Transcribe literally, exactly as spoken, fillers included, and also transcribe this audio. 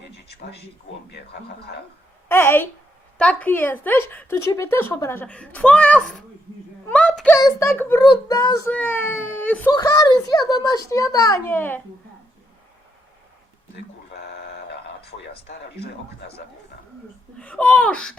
Powiedzieć pasi głąbie, ha ha ha. Ej, taki jesteś, to ciebie też obrażę. Twoja s- matka jest tak brudna, że suchary zjada na śniadanie. Ty kurwa, a twoja stara liże okna za gówna. Oż.